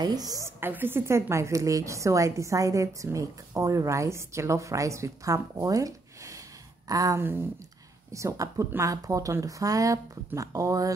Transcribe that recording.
I visited my village, so I decided to make oil rice, jollof rice with palm oil. So I put my pot on the fire, put my oil.